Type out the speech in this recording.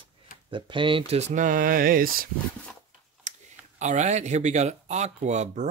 The paint is nice. All right, here we got Aqua.